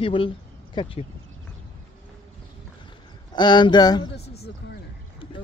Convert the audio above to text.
He will catch you. And this is the corner.